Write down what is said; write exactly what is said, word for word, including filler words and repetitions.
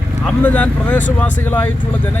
അന്ന് ഞാൻ പ്രദേശവാസികളായിട്ടുള്ള ജന.